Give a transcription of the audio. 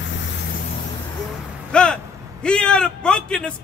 He had broken the